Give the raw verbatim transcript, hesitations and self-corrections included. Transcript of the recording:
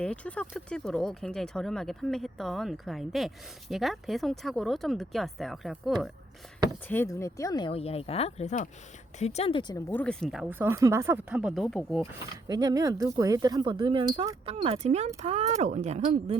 추석 특집으로 굉장히 저렴하게 판매했던 그 아이인데 얘가 배송 착오로 좀 늦게 왔어요. 그래갖고 제 눈에 띄었네요, 이 아이가. 그래서 될지 안 될지는 모르겠습니다. 우선 마사부터 한번 넣어보고, 왜냐면 넣고 애들 한번 넣으면서 딱 맞으면 바로 그냥 흙.